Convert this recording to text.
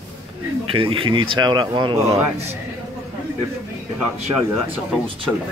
Can you tell that one or not? That's, if I can show you, that's a false tooth.